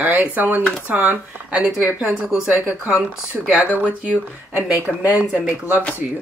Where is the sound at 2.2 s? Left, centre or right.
Centre.